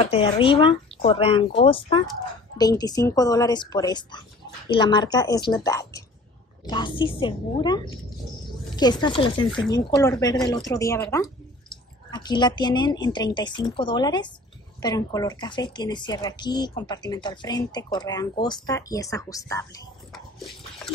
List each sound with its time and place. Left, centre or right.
0.0 s speech: centre